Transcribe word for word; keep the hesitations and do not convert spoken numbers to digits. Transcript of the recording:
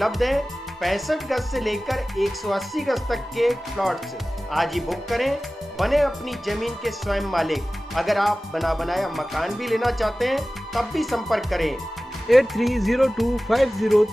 उपलब्ध है पैंसठ गज से लेकर एक सौ अस्सी गज तक के प्लॉट्स। आज ही बुक करें, बने अपनी जमीन के स्वयं मालिक। अगर आप बना बनाया मकान भी लेना चाहते हैं तब भी संपर्क करें। Eight three zero two five zero.